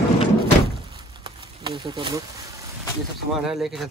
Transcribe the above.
देख सकते हो आप लोग, ये सब सामान है, लेके चलते।